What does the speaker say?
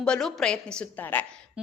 ತುಂಬಲು ಪ್ರಯತ್ನಿಸುತ್ತಾರೆ.